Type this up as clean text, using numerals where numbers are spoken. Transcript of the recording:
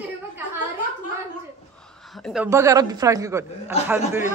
Baga Rabbi prank godhe. Alhamdulillah.